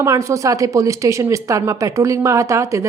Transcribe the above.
માણસો સાથે police station વિસ્તારમાં પેટ્રોલિંગમાં હતા. તે